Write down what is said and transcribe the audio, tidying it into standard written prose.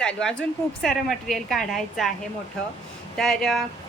चालू. अजून खूप सारं मटेरियल काढायचं आहे मोठं. तर.